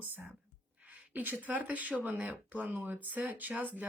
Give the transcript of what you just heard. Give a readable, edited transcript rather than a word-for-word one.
себе. І четверте, що вони планують, це час для